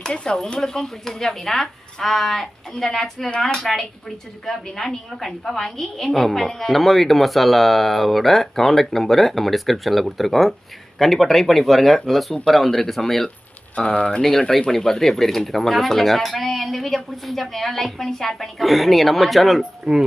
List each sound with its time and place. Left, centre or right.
0.0 s a woman's voice: centre
13.7 s speech: left
14.2 s a woman's voice: centre